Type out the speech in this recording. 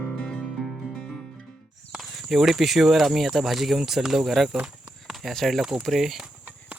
एवढी पिशवीवर आम्ही आता भाजी घेऊन चाललो घराक. या साईडला कोपरे.